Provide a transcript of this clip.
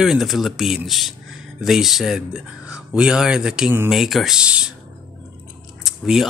Here in the Philippines, they said, we are the kingmakers. We